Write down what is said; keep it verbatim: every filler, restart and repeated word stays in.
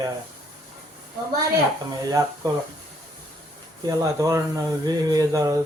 અમારે તમે યાદ કરો, પેલા ધોરણ વીસ વીસ હજાર.